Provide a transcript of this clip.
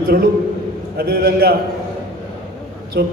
మిత్రులు, అదేవిధంగా.